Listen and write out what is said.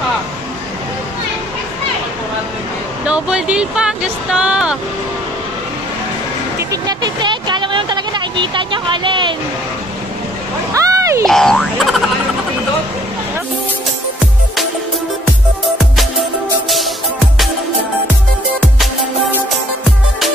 Double deal pa ang gusto. Titig na titig. Kala mo naman talaga nakikita niya kung alin. Ay!